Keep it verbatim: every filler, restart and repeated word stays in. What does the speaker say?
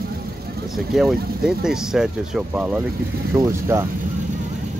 Esse aqui é oitenta e sete, esse Opala. Olha que show esse carro.